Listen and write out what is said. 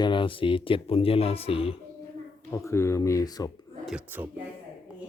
ราศีเจ็ดบุญญาราศี ก็คือมีศพเจ็ดศพ